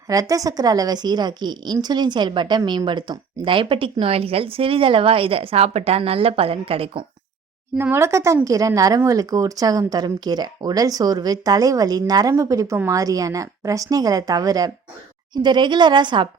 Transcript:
ரத்த சர்க்கரை அளவை சீராக்கி இன்சுலின் செயல்பாட்டை மேம்படுத்தும். டயபெட்டிக் நோயாளிகள் சிறிதளவாக இதை சாப்பிட்டா நல்ல பலன் கிடைக்கும். இந்த முடக்கத்தான் கீரை நரம்புகளுக்கு உற்சாகம் தரும் கீரை. உடல் சோர்வு, தலைவலி, நரம்பு பிடிப்பு மாதிரியான பிரச்சனைகளை தவிர இந்த ரெகுலராக சாப்பிட்டா.